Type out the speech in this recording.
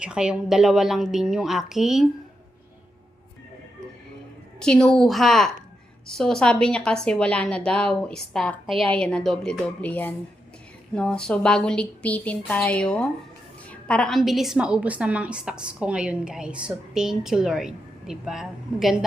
Tsaka yung dalawa lang din yung aking kinuha. So, sabi niya kasi wala na daw stock. Kaya yan, na doble-doble yan. No? So, bagong ligpitin tayo. Para ang bilis maubos ng mga stocks ko ngayon, guys. So, thank you, Lord. Diba? Maganda.